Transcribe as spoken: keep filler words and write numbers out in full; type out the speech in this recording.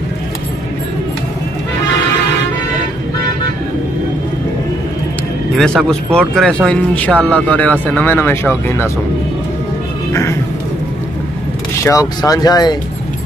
जिवें साकू सपोर्ट करे सो इंशाअल्लाह तुहाडे वास्ते नवे नवे शौक घिन आसूं। शौक सांझा है।